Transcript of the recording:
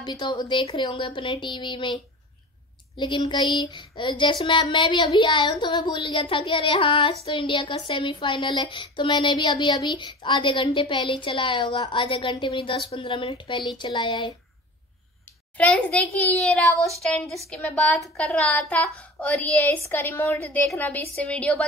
अभी तो देख रहे होंगे अपने टीवी में, लेकिन कई जैसे मैं भी अभी आया हूँ तो मैं भूल गया था कि अरे हाँ आज तो इंडिया का सेमीफाइनल है, तो मैंने भी अभी अभी आधे घंटे पहले ही चलाया होगा, आधे घंटे में 10-15 मिनट पहले ही चलाया है। फ्रेंड्स देखिए ये रहा वो स्टैंड जिसकी मैं बात कर रहा था, और ये इसका रिमोट देखना भी, इससे वीडियो।